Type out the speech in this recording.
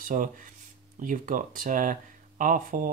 So you've got R4,